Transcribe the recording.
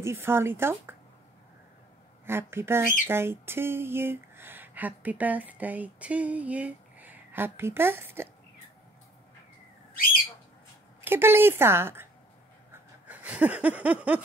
Farley dog. Happy birthday to you. Happy birthday to you. Happy birthday. Can you believe that?